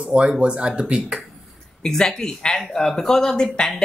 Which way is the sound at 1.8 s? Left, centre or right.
Centre.